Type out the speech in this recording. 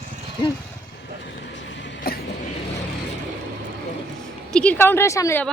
Ticket কাউন্টারের সামনে যাবো।